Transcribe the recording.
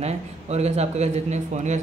है। और गाइस आपके गाइस जितने फ़ोन गाइस।